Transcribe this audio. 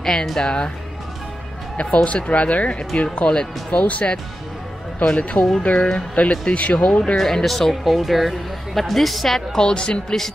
And the faucet rather, if you call it the faucet, toilet holder, toilet tissue holder, and the soap holder. But this set called Simplicity.